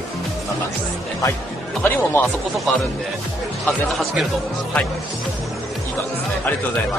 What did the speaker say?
こんな感じですね。はい。張りもまあそこそこあるんで、全然弾けると思うし、はい。いい感じですね。ありがとうございます。